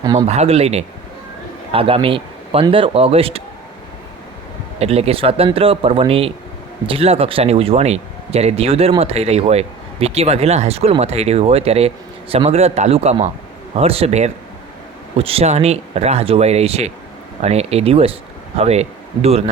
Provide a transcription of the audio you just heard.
માં ભાગ લઈને આગામી 15 ઓગસ્ટ એટલે કે સ્વાતંત્ર્ય પર્વની જિલ્લા કક્ષાની ઉજવણી જ્યારે દિયોદરમાં થઈ રહી હોય, વીકે વાઘેલા હાઈસ્કૂલમાં થઈ રહી હોય, ત્યારે સમગ્ર તાલુકામાં હર્ષભેર ઉત્સાહની રાહ જોવાઈ રહી છે અને એ દિવસ હવે દૂર.